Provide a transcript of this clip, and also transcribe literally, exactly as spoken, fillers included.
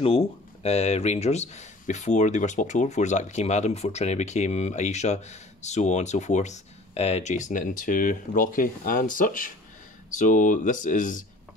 Uh, Rangers before they were swapped over, before Zack became Adam, before Trini became Aisha, so on and so forth. Uh, Jason into Rocky and such. So this is